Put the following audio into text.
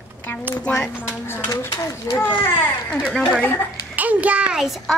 What? I don't know, Brody. And guys,